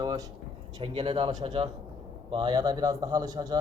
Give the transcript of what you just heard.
Yavaş çengele de alışacak. Bağya da biraz daha alışacak.